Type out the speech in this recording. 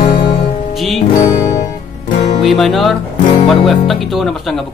G, U A minor, bad u F. Tang kito namar sdang ka